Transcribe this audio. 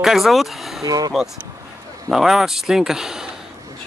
Как зовут? Макс. Давай, Макс, счастливенько.